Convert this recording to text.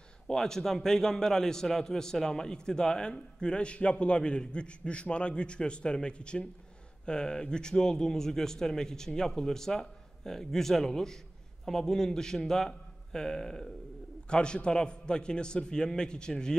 O açıdan Peygamber Aleyhisselatü Vesselam'a iktidaen güreş yapılabilir. Düşmana güç göstermek için, güçlü olduğumuzu göstermek için yapılırsa güzel olur. Ama bunun dışında karşı taraftakini sırf yenmek için riya